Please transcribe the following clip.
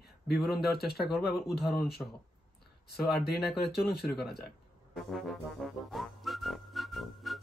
বিবরণ দেওয়ার চেষ্টা করবো এবং উদাহরণ সহ। সো আর দেরি না করে চলুন শুরু করা যাক।